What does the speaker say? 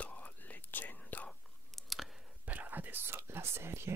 Sto leggendo per adesso la serie.